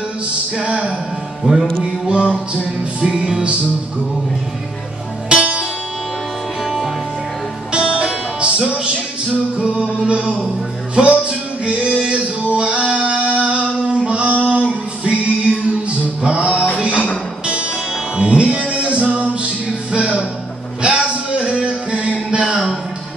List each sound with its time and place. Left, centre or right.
0.6 s music: right
5.3 s music: right
6.6 s music: centre
7.7 s music: right
11.0 s music: right
12.5 s singing: right
14.3 s music: right
18.1 s music: right
20.8 s a sound: right
21.6 s music: right
22.3 s a sound: right